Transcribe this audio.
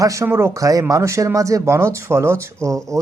ভারসাম্য রক্ষায় মানুষের মাঝে বনজ, ফলজ ও।